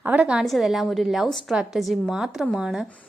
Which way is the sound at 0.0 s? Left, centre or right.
Right.